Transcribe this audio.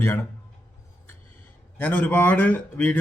കൂടിയാണ്. ഞാൻ ഒരുപാട് വീഡിയോ.